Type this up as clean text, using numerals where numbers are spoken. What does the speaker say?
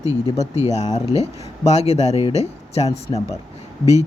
2026-ലെ ഭാഗ്യധാരയുടെ chance number. B.